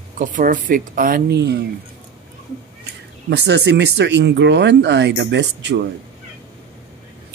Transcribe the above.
Ka-perfect ani. Basta si Mr. Ingron ay the best jud.